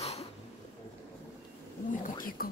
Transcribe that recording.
Ой, какие.